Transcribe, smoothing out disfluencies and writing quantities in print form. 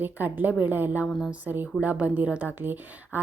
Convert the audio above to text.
ಕಡಲೆಬೇಳೆ ಎಲ್ಲ ಒಂದೊಂದು ಸರಿ ಹುಳ ಬಂದಿರೋದಾಗಲಿ.